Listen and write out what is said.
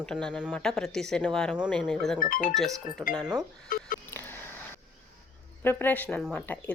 చేసుకుంటున్నాను అనమాట. ప్రతి శనివారము నేను ఈ విధంగా పూజ చేసుకుంటున్నాను. ప్రిపరేషన్ అనమాట.